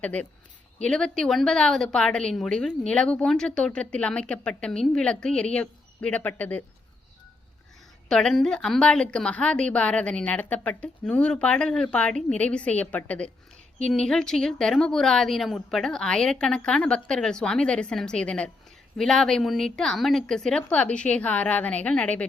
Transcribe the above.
79வது பாடலின் முடிவில் நிலவு போன்ற தோற்றத்தில் அமைக்கப்பட்ட மின் விளக்கு எரிய விடப்பட்டது. தொடர்ந்து அம்பாளுக்கு மகா தீபாராதனை நடத்தப்பட்டு 100 பாடல்கள் பாடி நிறைவு செய்யப்பட்டது. இந்நிகழ்ச்சியில் தருமபுர ஆதீனம் உட்பட ஆயிரக்கணக்கான பக்தர்கள் சுவாமி தரிசனம் செய்தனர். விழாவை முன்னிட்டு அம்மனுக்கு சிறப்பு அபிஷேக ஆராதனைகள் நடைபெற்றன.